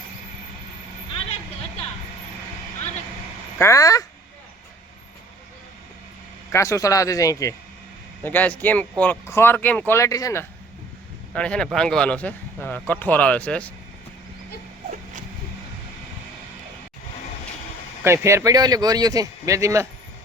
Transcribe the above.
કા કાસું ચડાવે છે અહીં કે ગાઈસ, કેમ ખર કેમ ક્વોલિટી છે ને, આને છે ને ભાંગવાનો છે. કઠોર આવે છે. કઈ ફેર પડ્યો એટલે ગોરીઓથી બે દીમાં?